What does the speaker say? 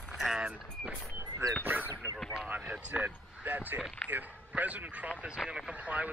And the president of Iran had said, "That's it. If President Trump isn't going to comply with